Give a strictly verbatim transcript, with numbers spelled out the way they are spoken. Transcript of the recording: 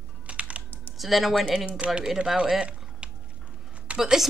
So then I went in and gloated about it. But this